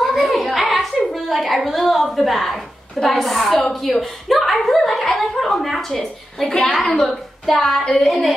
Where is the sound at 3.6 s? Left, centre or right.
Centre.